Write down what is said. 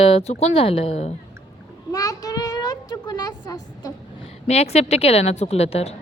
चुकून झालं. नाही तर रोज चुकूनच असतं. मी ॲक्सेप्ट केलं ना चुकलं तर.